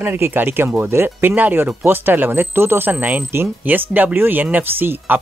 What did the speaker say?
Kick அடிக்கும் போது பின்னாடி ஒரு போஸ்டர்ல வந்து 2019 SWNFC.